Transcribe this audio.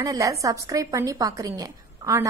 சேனலை சப்ஸ்கிரைப் பண்ணி பாக்குறீங்க. ஆனா